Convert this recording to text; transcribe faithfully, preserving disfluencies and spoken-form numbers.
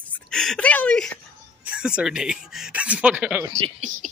Really? That's O D. That's fucking O D.